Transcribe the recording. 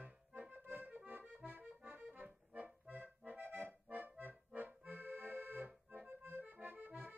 (no speech)